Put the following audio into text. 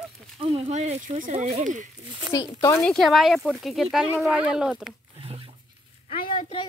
O mejor el chuzo de él. Sí, Tony que vaya porque qué tal no lo haya el otro. Ah, yo traigo.